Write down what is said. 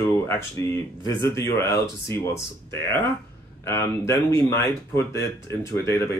actually visit the URL to see what's there. Then we might put it into a database.